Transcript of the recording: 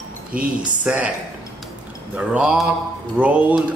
He said. The rock rolled